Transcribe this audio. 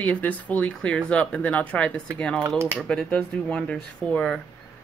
See if this fully clears up, and then I'll try this again all over. But it does do wonders for